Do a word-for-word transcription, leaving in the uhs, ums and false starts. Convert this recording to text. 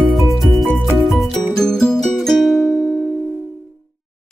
(no speech)